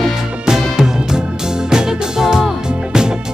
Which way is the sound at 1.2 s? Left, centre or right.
Right.